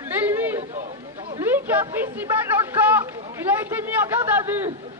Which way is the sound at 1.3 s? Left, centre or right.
Centre.